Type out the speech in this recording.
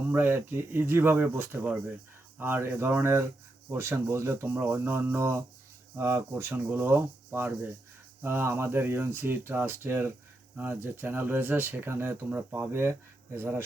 তোমরা এটি ইজিভাবে বুঝতে পারবে। আর এ ধরনের কোশ্চেন বুঝলে তোমরা অন্য অন্য কোশ্চেনগুলো পারবে। আমাদের ইউএনসি ট্রাস্টের যে চ্যানেল রয়েছে সেখানে তোমরা পাবে। এছাড়া।